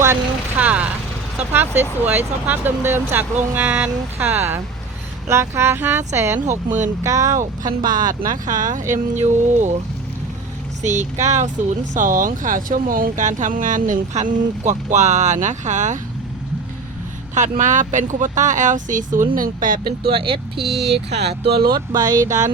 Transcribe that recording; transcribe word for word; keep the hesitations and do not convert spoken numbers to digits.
วันค่ะ สภาพสวยๆ สภาพเดิมๆ จากโรงงานค่ะ ราคา ห้าแสนหกหมื่นเก้าพัน บาทนะคะ MU สี่เก้าศูนย์สอง ค่ะ ชั่วโมงการทำงาน หนึ่งพัน กว่าๆนะคะ ถัดมาเป็นคูโบต้า แอล สี่ศูนย์หนึ่งแปด เป็นตัว SP ค่ะ ตัวรถใบดัน